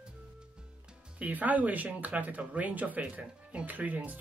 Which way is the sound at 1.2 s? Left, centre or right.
Right.